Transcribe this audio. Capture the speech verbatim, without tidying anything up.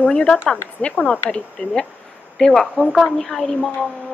導入だったんですね、この辺りってね。では本館に入ります。